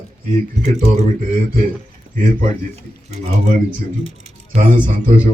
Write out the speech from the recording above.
ఈ cricket tournament ఏదైతే ఏర్పాటు చేసి నన్ను ఆహ్వానించారు, చాలా సంతోషం.